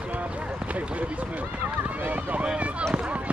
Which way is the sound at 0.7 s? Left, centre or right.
Right.